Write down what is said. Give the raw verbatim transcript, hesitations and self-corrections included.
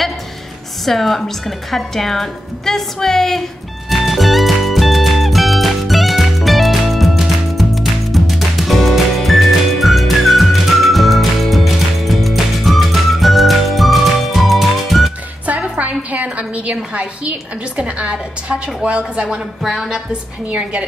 So I'm just gonna cut down this way. So I have a frying pan on medium-high heat. I'm just gonna add a touch of oil because I wanna brown up this paneer and get it.